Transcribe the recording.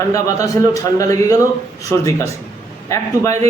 ঠান্ডা বাতাস এলো, ঠান্ডা লেগে গেল, সর্দি কাশি। একটু বাইরে।